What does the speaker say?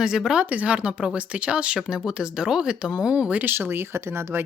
Зібратись, гарно провести час, щоб не бути з дороги, тому вирішили їхати на 2